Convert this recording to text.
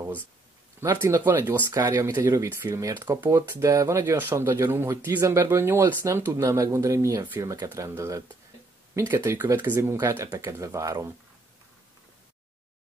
Martinnak van egy Oscarja, amit egy rövid filmért kapott, de van egy olyan sanda gyanúm, hogy 10 emberből 8 nem tudná megmondani, milyen filmeket rendezett. Mindkettejük következő munkáját epekedve várom.